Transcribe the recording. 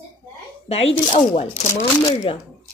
بعيد الأول كمان مرة.